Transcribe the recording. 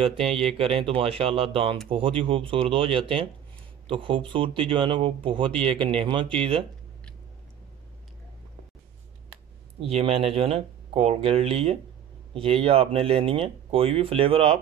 जाते हैं। ये करें तो माशाअल्लाह दांत बहुत ही खूबसूरत हो जाते हैं। तो खूबसूरती जो है ना वो बहुत ही एक नेमत चीज़ है। ये मैंने जो है ना कोलगेट ली है, ये आपने लेनी है, कोई भी फ्लेवर आप।